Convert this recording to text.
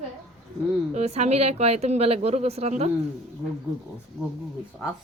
ও স্বামীরা কয় তুমি বলে গরু গোস রান্ধো। গগ্গু গোস, গগ্গু গোস।